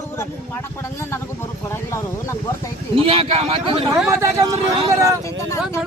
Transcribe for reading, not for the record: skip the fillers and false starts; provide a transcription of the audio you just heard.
ಮಾಡಕ್ ಕೊಡಂಗಿಲ್ಲ, ನನಗೂ ಬರು ಕೊಡಂಗಿಲ್ಲ ಅವರು, ನನ್ಗೆ ಗೊತ್ತೈತಿ. ನೀ ಯಾಕ ಮಾತಾಡ್ರಿ?